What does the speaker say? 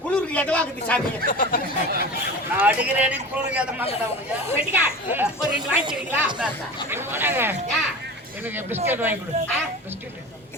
குளிருக்கு எதுவாகுது சாமி. நான் அடிக்கிறேன், குளிருக்கு எதமாக்குதா உனக்கு? பெட்டிக்கார், ஒரு ரெண்டு வாங்கிக்கிறீங்களா? எனக்கு வேணாங்க. ஏன்? எனக்கு பிஸ்கெட் வாங்கி கொடு. ஆ? பிஸ்கெட்.